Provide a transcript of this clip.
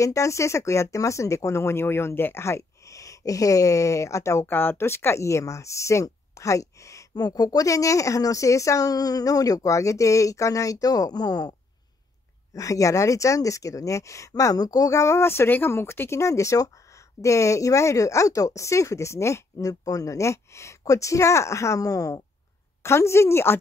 減反政策やってますんで、この後に及んで。はい。あたおかとしか言えません。はい。もうここでね、生産能力を上げていかないと、もう、やられちゃうんですけどね。まあ、向こう側はそれが目的なんでしょう。で、いわゆるアウト、セーフですね。日本のね。こちら、もう、完全にあ